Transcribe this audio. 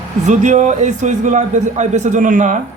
যদিও এই সুইচগুলো আইপিএসের জন্য না।